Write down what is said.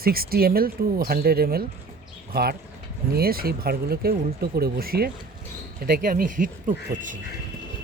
60 ml to 100 ml ভাঁড় নিয়ে সেই ভাঁড়গুলোকে উল্টো করে বসিয়ে এটাকে আমি হিট প্রুফ করছি।